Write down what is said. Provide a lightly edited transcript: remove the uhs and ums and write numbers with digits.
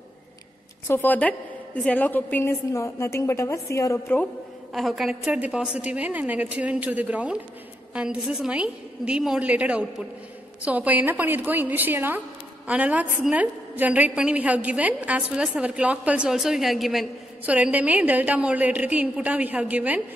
So for that, this yellow pin is nothing but our CRO probe. I have connected the positive end and negative end to the ground, and this is my demodulated output. So அப்போ என்ன பண்ணியிருக்கோம், இனிஷியலாக analogue signal generate பண்ணி we have given, as well as our clock pulse also we have given. So ரெண்டுமே delta மாடுலேட்டருக்கு இன்புட்டாக we have given.